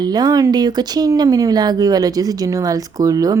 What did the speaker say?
Hello అండి, ఒక చిన్న మినీ వ్లాగ్. ఇవాళ వచ్చేసి జున్ను వాళ్ళ స్కూల్లో.